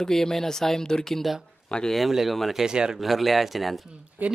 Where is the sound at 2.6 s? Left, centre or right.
Centre.